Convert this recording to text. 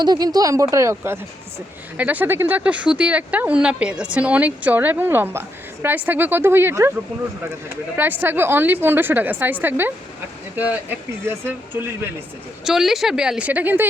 মধ্যে কিন্তু embroidery work করা থাকতেছে। এটার সাথে কিন্তু একটা সুতির একটা উন্না পেয়ে যাচ্ছেন, অনেক চড়া এবং লম্বা। প্রাইস থাকবে কত ভাই এটার? মাত্র 1500 টাকা থাকবে এটা। প্রাইস থাকবে অনলি 1500 টাকা। সাইজ থাকবে? আর এটা এক পিস আছে 40-42 সাইজের। 40 আর 42। এটা কিন্তু।